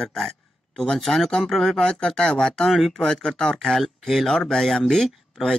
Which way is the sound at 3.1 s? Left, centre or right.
Left.